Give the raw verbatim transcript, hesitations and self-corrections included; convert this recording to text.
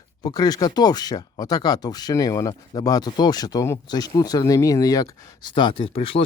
Покришка товща, отака товщини, вона набагато товща, тому цей штуцер не міг ніяк стати. Прийшлося.